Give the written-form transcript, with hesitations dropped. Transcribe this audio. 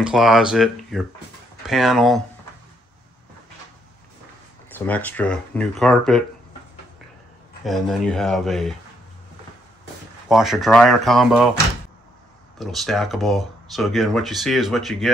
Closet, your panel, some extra new carpet, and then you have a washer dryer combo, little stackable. So again, what you see is what you get.